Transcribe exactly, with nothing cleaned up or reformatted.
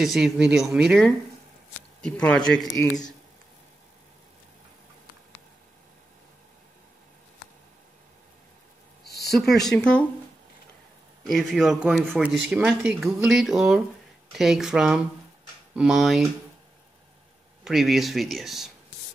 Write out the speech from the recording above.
Sensitive milliohmmeter. The project is super simple. If you are going for the schematic, Google it or take from my previous videos.